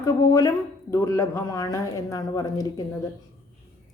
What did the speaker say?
പോലും ദുർലഭമാണ് എന്നാണ് പറഞ്ഞിരിക്കുന്നത്.